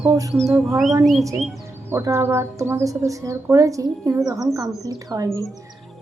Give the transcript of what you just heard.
খুব সুন্দর ঘর বানিয়েছে, ওটা আবার তোমাদের সাথে শেয়ার করেছি, কিন্তু তখন কমপ্লিট হয়নি।